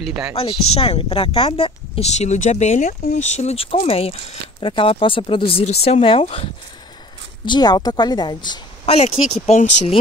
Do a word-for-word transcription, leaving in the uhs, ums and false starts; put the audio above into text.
Olha que charme, para cada estilo de abelha, um estilo de colmeia, para que ela possa produzir o seu mel de alta qualidade. Olha aqui que ponte linda.